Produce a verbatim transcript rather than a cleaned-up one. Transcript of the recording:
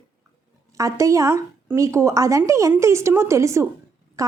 అత్తయ్య, మీకు అదంటే ఎంత ఇష్టమో తెలుసు.